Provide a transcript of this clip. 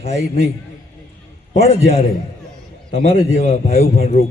થાય નહીં. પણ જ્યારે તમારે જેવા ભાઈઓ ભાંડરો.